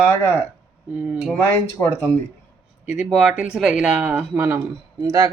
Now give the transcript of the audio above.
బాగా గుమాయించి కొడుతుంది. ఇది బాటిల్స్లో ఇలా మనం ఇందాక.